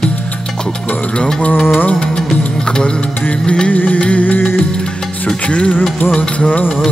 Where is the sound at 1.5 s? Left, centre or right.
Left.